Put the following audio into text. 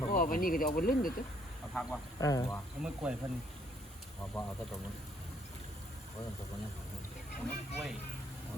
โอ้วันนี้ก็จะออกบนรุ่นเดี๋ยวตัว เอาพักวะ เออ เอามือกล้วยเพิ่น พอเอาแต่ตรงนู้นโอ้ยตรงนี้ เอามือกล้วย